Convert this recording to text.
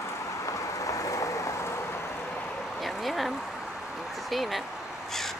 Yum, yum. Eat the peanut.